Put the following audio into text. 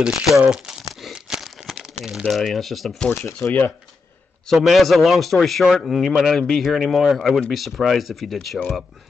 The show. And you know, it's just unfortunate. So yeah. So Mazza, long story short, and you might not even be here anymore. I wouldn't be surprised if you did show up.